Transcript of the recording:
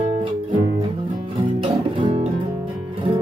(no speech)